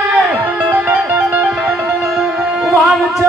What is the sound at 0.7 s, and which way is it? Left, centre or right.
Music, centre.